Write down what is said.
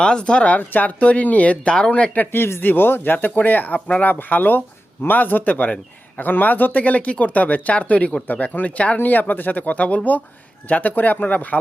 মাছ ধরার চার তৈরি নিয়ে দারুণ একটা টিপস দিব, যাতে করে আপনারা ভালো মাছ ধরতে পারেন। এখন মাছ ধরতে গেলে কি করতে হবে? চার তৈরি করতে হবে। এখন এই চার নিয়ে আপনাদের সাথে কথা বলবো, যাতে করে আপনারা ভালো।